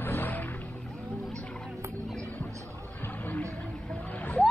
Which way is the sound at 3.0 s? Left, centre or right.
Left.